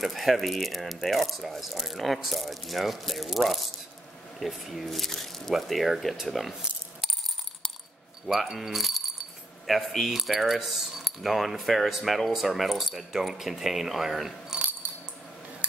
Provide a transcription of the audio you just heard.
Of heavy, and they oxidize iron oxide, you know, they rust if you let the air get to them. Latin Fe, ferrous, non-ferrous metals are metals that don't contain iron.